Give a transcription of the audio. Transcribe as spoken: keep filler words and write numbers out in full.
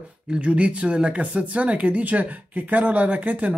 Il giudizio della Cassazione che dice che Carola Rackete non